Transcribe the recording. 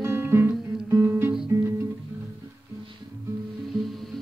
(no speech)